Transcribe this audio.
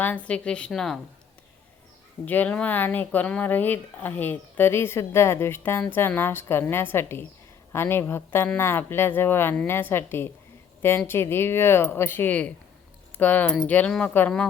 भगवान श्रीकृष्ण जन्म आणि कर्मरहित आहे, तरीसुद्धा दुष्टांचा नाश करण्यासाठी आणि भक्तांना आपल्याजवळ आणण्यासाठी त्यांची दिव्य अशी जन्मकर्म.